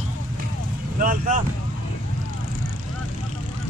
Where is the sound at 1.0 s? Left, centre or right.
Right.